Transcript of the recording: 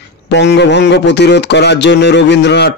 বঙ্গভঙ্গ প্রতিরোধ করার জন্য রবীন্দ্রনাথ।